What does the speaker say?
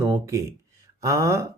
നോക്കി ആ.